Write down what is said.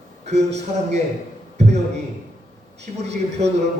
그 사랑의 표현이 히브리적인 표현으로는.